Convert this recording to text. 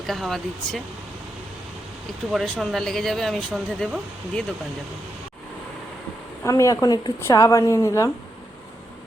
হাওয়া দিচ্ছে। একটু পরে সন্ধ্যা লেগে যাবে, আমি সন্ধে দেব, দিয়ে দোকান যাব। আমি এখন একটু চা বানিয়ে নিলাম।